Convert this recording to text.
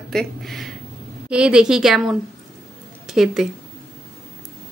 খেয়ে দেখি কেমন খেতে।